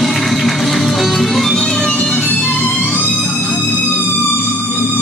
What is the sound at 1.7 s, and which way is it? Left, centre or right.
Music, centre.